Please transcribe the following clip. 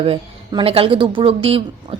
মানে কালকে দুপুর অবধি।